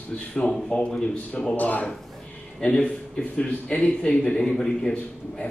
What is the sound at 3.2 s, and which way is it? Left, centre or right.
A man's voice, left.